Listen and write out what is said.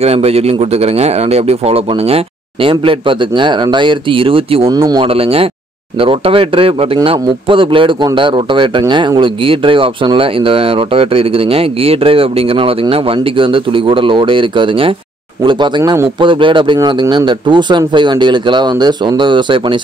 பேஜ்லையும் கொடுத்துக்கிறேங்க. ரெண்டையும் அப்படியே ஃபாலோ பண்ணுங்கள். நேம் பிளேட் பார்த்துக்குங்க. 2021 மாடலுங்க. இந்த ரொட்டவேட்ரு பார்த்தீங்கன்னா 30 பிளேடு கொண்ட ரொட்டவேட்டருங்க. உங்களுக்கு கீர் டிரைவ் ஆப்ஷனில் இந்த ரொட்டவேட்டர் இருக்குதுங்க. கீர் டிரைவ் அப்படிங்கிறனால பார்த்தீங்கன்னா வண்டிக்கு வந்து துளி கூட லோடே இருக்காதுங்க. உங்களுக்கு பார்த்தீங்கன்னா 30 பிளேடு அப்படிங்கிறது பார்த்தீங்கன்னா இந்த 275 வண்டிகளுக்கெல்லாம் வந்து சொந்த விவசாய பணி.